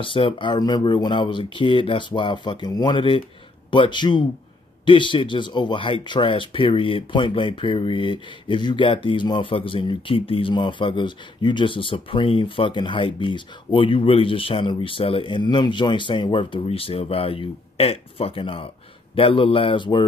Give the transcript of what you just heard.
Concept. I remember it when I was a kid. That's why I fucking wanted it. But this shit just overhyped trash, period. Point blank, period. If you got these motherfuckers and you keep these motherfuckers, you just a supreme fucking hype beast. Or you really just trying to resell it. And them joints ain't worth the resale value at fucking all. That little last word.